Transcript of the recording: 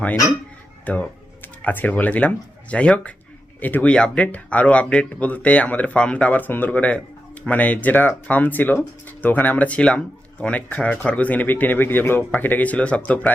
হয়নি, তো আজকের বলে দিলাম। যাই হোক, এটুকুই আপডেট। আরও আপডেট বলতে আমাদের ফার্মটা আবার সুন্দর করে, মানে যেটা ফার্ম ছিল তো ওখানে আমরা ছিলাম, তো অনেক খরগোশ, গিনিপিগ টিনিপিগ যেগুলো পাখি টাকি ছিল সব তো প্রায়।